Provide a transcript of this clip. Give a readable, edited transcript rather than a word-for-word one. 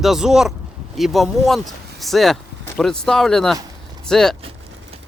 Дозор, і Бомонд, все представлено. Це.